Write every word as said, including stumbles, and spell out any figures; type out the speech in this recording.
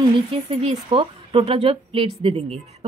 नीचे से भी इसको टोटल जो है प्लेट्स दे देंगे। तो।